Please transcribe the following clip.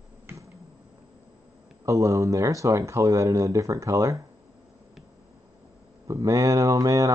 alone there, so I can color that in a different color. But man, oh man, I